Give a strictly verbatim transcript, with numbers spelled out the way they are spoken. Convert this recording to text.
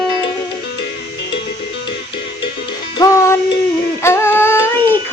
คนเอ้ย